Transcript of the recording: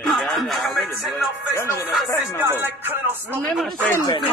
Remember to send it.